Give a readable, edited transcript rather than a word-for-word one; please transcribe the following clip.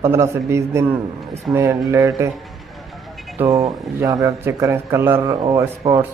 15 से 20 दिन इसमें लेट है। तो यहाँ पे आप चेक करें कलर और स्पॉट्स।